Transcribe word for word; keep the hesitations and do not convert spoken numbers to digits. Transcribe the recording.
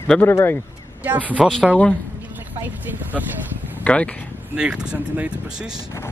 We hebben er weer een. Even vasthouden. Die was echt vijfentwintig. Kijk. negentig centimeter precies.